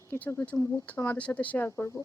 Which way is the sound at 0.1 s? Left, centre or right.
Left.